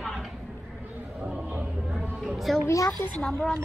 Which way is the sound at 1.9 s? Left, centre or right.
Centre.